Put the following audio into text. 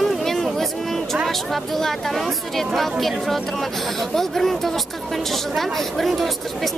Мен өзімнің Жұмашев Абдулла атамның суретін алып келіп отырмын. Ол 1941 жылдан 1945.